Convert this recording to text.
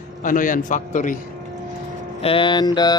Ano yan, factory. And